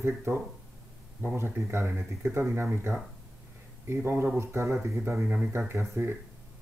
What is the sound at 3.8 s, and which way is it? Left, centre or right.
Speech, right.